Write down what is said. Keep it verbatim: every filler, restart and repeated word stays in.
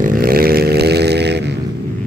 (no speech)